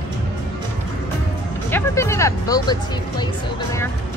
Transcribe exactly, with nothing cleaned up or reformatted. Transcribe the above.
You ever been to that boba tea place over there?